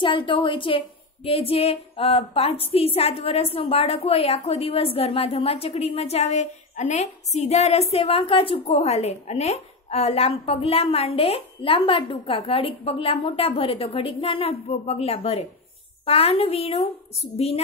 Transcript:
ચાલતો હોય છે કે જે 5થી 7 વર્ષનું બાળક હોય, આખો દિવસ ઘરમાં ધમાચકડી મચાવે અને સીધા રસ્તે વાંકા ચૂકો હાલે અને પગલાં માંડે લાંબા ટૂંકા, ઘડીક પગલાં મોટા ભરે તો ઘડીક નાના પગલાં ભરે. પાન વીણું ભીના.